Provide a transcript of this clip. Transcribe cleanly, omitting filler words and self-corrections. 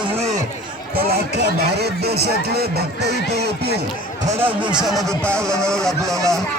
नाही तर अख्ख्या भारत देशातले भक्त इथे येतील. थोड्याच दिवसामध्ये पाहायला मिळेल आपल्याला.